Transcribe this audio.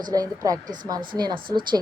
రోజులైంది ప్రాక్టీస్ మానేసి, నేను అస్సలు.